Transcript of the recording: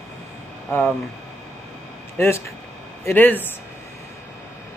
It is.